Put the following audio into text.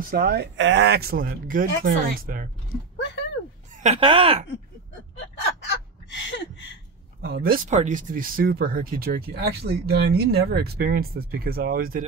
Excellent. Good clearance there. Woohoo! Oh, this part used to be super herky-jerky. Actually, Diane, you never experienced this because I always did it.